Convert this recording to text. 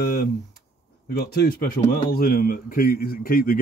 They've got two special metals in them that keep the